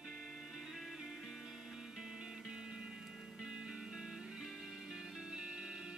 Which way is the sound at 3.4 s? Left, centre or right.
Centre.